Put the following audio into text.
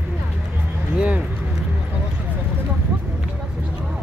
Nie.